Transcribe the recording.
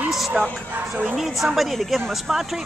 He's stuck, so he needs somebody to give him a spot treatment.